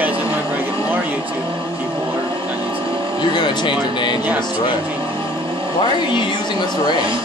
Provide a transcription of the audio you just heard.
Because whenever I get more YouTube people, or not YouTube people, You're going to change your name to Mr. A. Why are you using Mr. A?